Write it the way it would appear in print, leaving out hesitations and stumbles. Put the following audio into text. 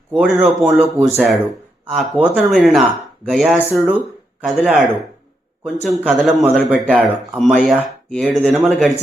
కోడి రూపంలో కూశాడు. ఆ కూతను వినిన గయాసురుడు కదిలాడు. కొంచెం కదలం మొదలుపెట్టాడు. అమ్మయ్య, 7 దినములు గడిచి.